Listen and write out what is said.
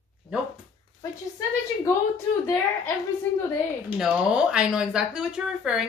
Nope. But you said that you go to there every single day. No, I know exactly what you're referring.